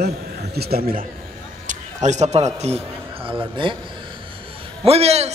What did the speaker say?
Aquí está, mira. Ahí está para ti, Alan, ¿eh? Muy bien.